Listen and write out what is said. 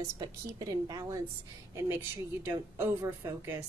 But keep it in balance and make sure you don't over focus.